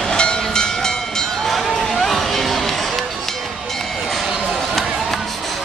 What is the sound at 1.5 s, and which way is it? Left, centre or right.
Music, centre.